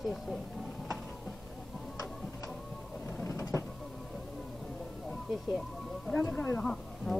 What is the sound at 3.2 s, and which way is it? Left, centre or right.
Vehicle, left.